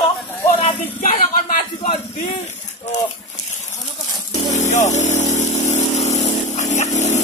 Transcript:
Ora digas kon maju kon ndi? Oh. Yo.